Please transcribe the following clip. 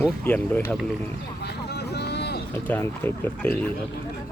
เปลี่ยนด้วยครับลุง อาจารย์ตึกจะตีครับ